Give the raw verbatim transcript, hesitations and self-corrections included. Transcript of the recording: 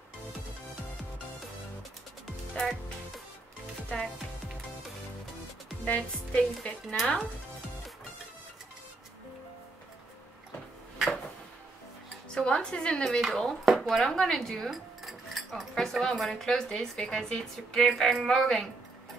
Tack, tack. Let's tape it now. So once it's in the middle, what I'm gonna do, oh, first of all, I'm gonna close this because it's keeping moving.